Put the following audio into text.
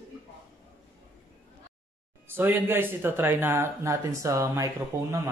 So yun guys, ito try na natin sa microphone naman.